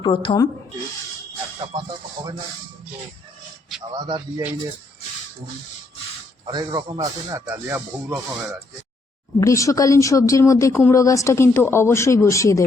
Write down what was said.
প্রথম। একটা পাতা তো হবে না, তো আলাদা ডিজাইনের ফুল হরেক রকম আছে না, ডালিয়া বহু রকমের আছে। গ্রীষ্মকালীন সবজির মধ্যে কুমড়ো গাছটা কিন্তু অবশ্যই বসিয়ে দেবে।